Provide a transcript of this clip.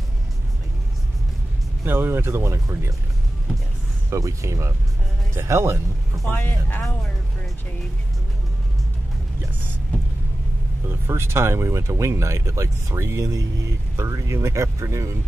Wings. No, we went to the one in Cornelia. Yes. But we came up to Helen for quiet hour for a change for wings. Yes. For the first time, we went to Wing Night at like 3:30 in the afternoon.